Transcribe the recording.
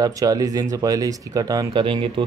आप 40 दिन से पहले इसकी कटान करेंगे तो।